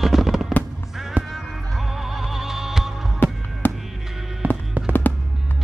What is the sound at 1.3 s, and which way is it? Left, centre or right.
Music, centre.